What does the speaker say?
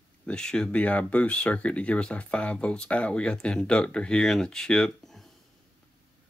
This should be our boost circuit to give us our 5 volts out. We got the inductor here in the chip.